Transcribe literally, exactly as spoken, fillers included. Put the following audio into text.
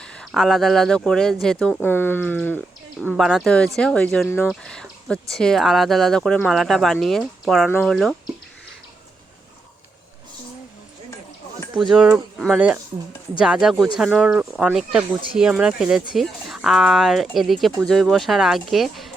আলাদা আলাদা করে যেহেতু বানাতে হয়েছে, ওই জন্য হচ্ছে আলাদা আলাদা করে মালাটা বানিয়ে পরানো হলো। পুজোর মানে যা যা গোছানোর অনেকটা গুছিয়ে আমরা ফেলেছি। আর এদিকে পুজোয় বসার আগে।